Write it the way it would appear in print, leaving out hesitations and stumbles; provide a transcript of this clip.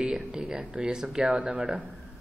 ठीक है। तो ये सब क्या होता है हमारा?